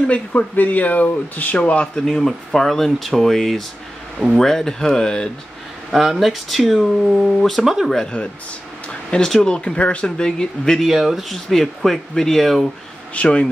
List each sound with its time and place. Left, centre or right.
0.1 s speech: left
2.0 s speech: centre
5.9 s speech: centre
7.5 s speech: centre
9.1 s speech: centre
10.8 s speech: centre
13.1 s speech: left